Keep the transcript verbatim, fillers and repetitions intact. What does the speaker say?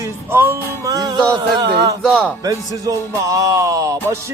Olma. İmza sende, imza. Bensiz olma. Başı.